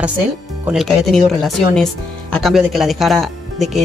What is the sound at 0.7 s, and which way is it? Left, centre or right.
Speech, centre.